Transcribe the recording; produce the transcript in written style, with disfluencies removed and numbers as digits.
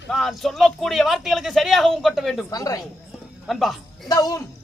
நான் சொல்லக்கூடிய வார்த்தைகளுக்கு சரியாக ஊம் கொட்ட வேண்டும். பண்றேன். நண்பா. இந்த ஊம்.